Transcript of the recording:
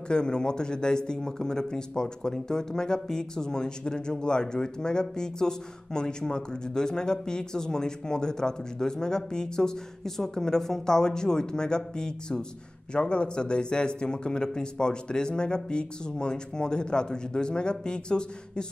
Câmera, o Moto G10 tem uma câmera principal de 48 megapixels, uma lente grande angular de 8 megapixels, uma lente macro de 2 megapixels, uma lente com modo retrato de 2 megapixels e sua câmera frontal é de 8 megapixels. Já o Galaxy A10s tem uma câmera principal de 13 megapixels, uma lente com modo retrato de 2 megapixels e